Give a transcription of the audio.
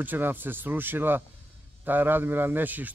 Kuća nam se srušila, ta Radmila Nešić.